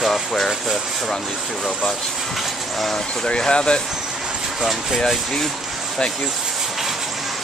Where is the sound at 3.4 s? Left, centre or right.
Left.